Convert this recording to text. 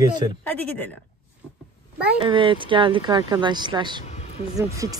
Geçelim. Hadi gidelim. Evet, geldik arkadaşlar. Bizim fix.